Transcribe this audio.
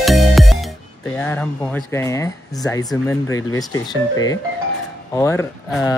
तो यार हम पहुंच गए हैं ज़ाइज़ुमन रेलवे स्टेशन पे और।